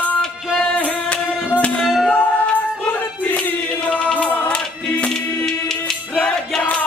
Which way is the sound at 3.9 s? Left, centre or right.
Left.